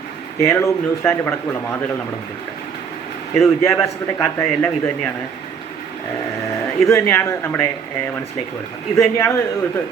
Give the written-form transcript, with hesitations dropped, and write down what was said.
കേരളവും ന്യൂസിലാൻഡും അടക്കമുള്ള മാതൃകകൾ നമ്മുടെ മുമ്പിലുണ്ട്. ഇത് വിദ്യാഭ്യാസത്തിന്റെ കാര്യത്തിലെല്ലാം ഇത് തന്നെയാണ് നമ്മുടെ മനസ്സിലേക്ക് വരുന്നത്. ഇത് തന്നെയാണ്. ഇത്.